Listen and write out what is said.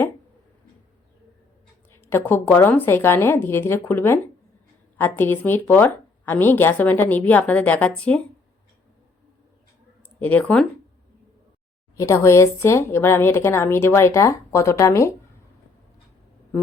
এটা খুব গরম, সেই কারণে ধীরে ধীরে খুলবেন। আর 30 মিনিট পর আমি গ্যাস ওভেনটা নিভিয়ে আপনাদের দেখাচ্ছি। এই দেখুন, এটা হয়ে এসছে। এবার আমি এটাকে নামিয়ে দেবো। আর এটা কতটা আমি